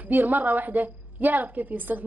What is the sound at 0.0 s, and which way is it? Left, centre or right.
A woman's voice, right.